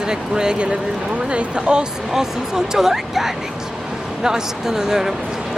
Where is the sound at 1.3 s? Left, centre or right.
Right.